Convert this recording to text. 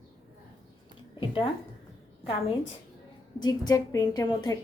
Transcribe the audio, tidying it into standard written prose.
এটা কামিজ, জিগজ্যাগ প্রিন্টের মধ্যে।